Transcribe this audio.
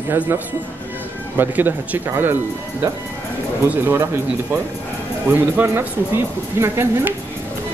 الجهاز نفسه. بعد كده هت check على ده الجزء اللي هو رايح لل humidifier، وال humidifier نفسه في مكان هنا.